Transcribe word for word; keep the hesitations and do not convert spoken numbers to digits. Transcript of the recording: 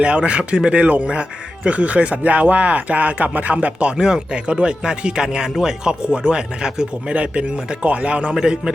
แล้วนะครับที่ไม่ได้ลงนะฮะก็คือเคยสัญญาว่าจะกลับมาทำแบบต่อเนื่อง แต่ก็ด้วยหน้าที่การงานด้วยครอบครัวด้วยนะครับคือผมไม่ได้เป็นเหมือนแต่ก่อนแล้วเนาะไม่ได้ไม่